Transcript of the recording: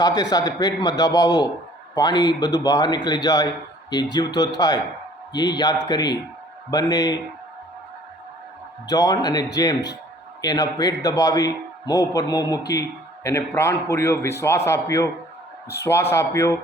સાથે સાથે પેટમાં દબાવો, પાણી બધું બહાર નીકળી જાય, એ જીવતો થાય. એ યાદ કરી બંને જ્હોન અને જેમ્સ એના પેટ દબાવી, મોં ઉપર મોં મૂકી એને પ્રાણ પૂર્યો, વિશ્વાસ આપ્યો, શ્વાસ આપ્યો.